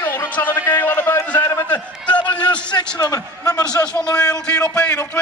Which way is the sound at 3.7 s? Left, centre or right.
Centre.